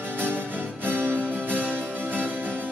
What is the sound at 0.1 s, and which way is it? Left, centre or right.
Music, right.